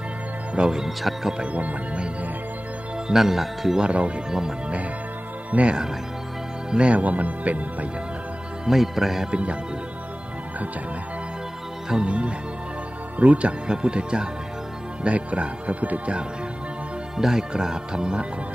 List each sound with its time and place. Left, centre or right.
0.6 s speech: centre
0.8 s speech: centre
1.4 s speech: right
3.1 s speech: centre
3.8 s speech: right
5.5 s speech: right
8.6 s speech: centre
9.3 s speech: right
12.0 s speech: right
17.2 s speech: centre